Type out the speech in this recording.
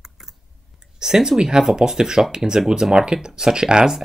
Since we have a positive shock in the goods market, such as